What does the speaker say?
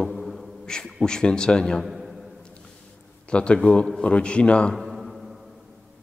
Uświęcenia. Dlatego rodzina.